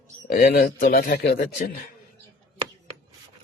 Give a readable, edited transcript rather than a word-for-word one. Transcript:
ওই জন্য তোলা থাকে ওদের জন্য।